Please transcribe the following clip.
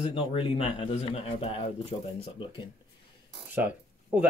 Does it not really matter? Does it matter about how the job ends up looking? So, all that.